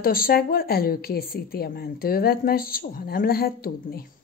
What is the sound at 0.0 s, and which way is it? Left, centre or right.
Speech, left.